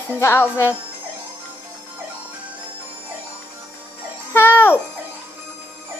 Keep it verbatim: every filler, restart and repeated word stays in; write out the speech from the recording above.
I can get out of here. Help!